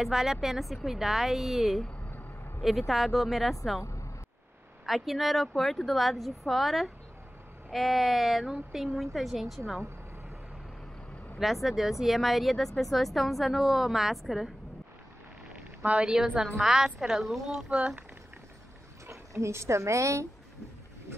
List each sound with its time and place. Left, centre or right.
0.0 s speech: centre
4.8 s speech: centre
11.3 s speech: centre
15.5 s a sound: right
16.3 s speech: centre
17.6 s speech: centre
19.0 s speech: right